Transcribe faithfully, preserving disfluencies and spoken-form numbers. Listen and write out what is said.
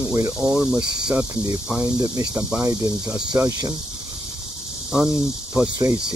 Will almost certainly find Mister Biden's assertion unpersuasive.